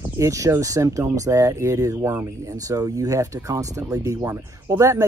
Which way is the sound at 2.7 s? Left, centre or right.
Right.